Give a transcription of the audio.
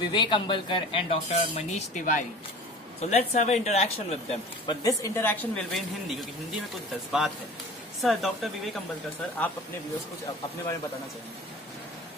Vivek Ambalkar and Dr. Manish Tiwari. So let's have an interaction with them. But this interaction will be in Hindi, क्योंकि हिंदी में कुछ जज्बात है। Sir, doctor Vivek Ambalkar sir, आप अपने viewers को अपने बारे में बताना चाहेंगे?